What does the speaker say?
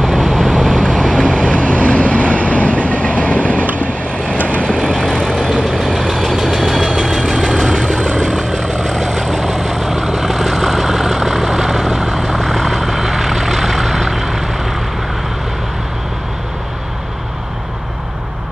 (no speech)